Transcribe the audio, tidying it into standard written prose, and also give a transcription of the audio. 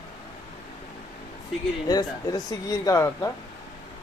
এটা sea green colour আপনার।